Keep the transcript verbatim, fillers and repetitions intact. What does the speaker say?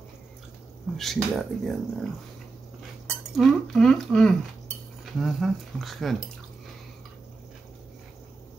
Let me see that again there. Mm-mm-mm. Mm-hmm. Looks good.